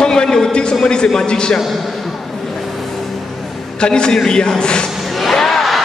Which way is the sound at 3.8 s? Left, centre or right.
Left.